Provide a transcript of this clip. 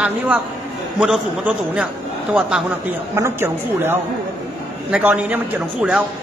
การที่ว่ามวยตัวสูงกับตัวสูงเนี่ยจังหวะต่างคนต่างตีมันต้องเกี่ยวทั้งคู่แล้ว ในกรณีเนี้ยมันเกี่ยวทั้งคู่แล้ว